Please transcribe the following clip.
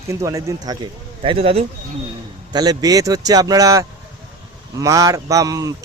কিন্তু অনেকদিন থাকে, তাই তো দাদু? তাহলে বেত হচ্ছে আপনারা মার বা।